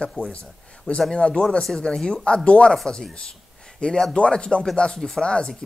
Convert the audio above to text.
Coisa. O examinador da Cesgranrio adora fazer isso. Ele adora te dar um pedaço de frase que